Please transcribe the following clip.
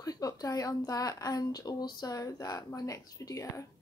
Quick update on that, and also that my next video